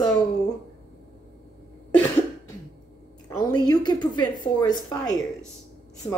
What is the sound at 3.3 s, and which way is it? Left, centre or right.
A woman's voice, centre.